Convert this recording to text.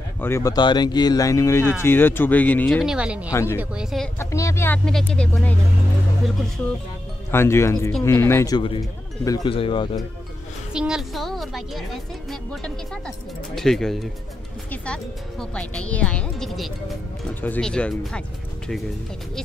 और ये बता रहे हैं कि लाइनिंग वाली जो चीज़ है चुभेगी नहीं है, चुभने वाले नहीं है। हाँ जी। देखो ऐसे अपने आप ही हाथ में रख के देखो ना, ये देखो बिल्कुल सूट। हाँ जी हाँ जी, नहीं चुभ रही, बिल्कुल सही बात है। सिंगल 100 और बाकी ऐसे मैं बॉटम के साथ 80। ठीक है जी। इसके साथ वो पाइट है, ये आया है जिग जैग। अच्छा, जिग जैग में। हाँ जी। ठीक है जी।